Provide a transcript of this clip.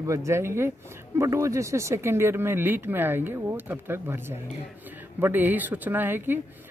बच जाएंगे, बट वो जैसे सेकेंड ईयर में लीट में आएंगे वो तब तक भर जाएंगे। बट यही सोचना है कि।